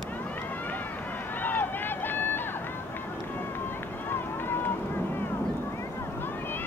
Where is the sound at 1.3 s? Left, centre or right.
Left.